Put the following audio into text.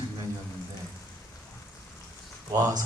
장면이었는데 와.